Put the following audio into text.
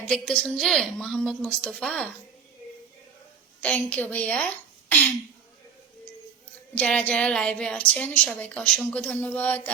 দেখতেছেন যে Mohammad Mostafa, thank you ভাইয়া। যারা যারা লাইভে আছেন সবাইকে অসংখ্য ধন্যবাদ।